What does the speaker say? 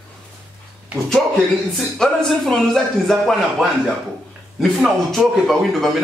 Uchoke, ona sinifuna unuzati nizakwana bwanji apo. Nifuna uchoke pa window pamene.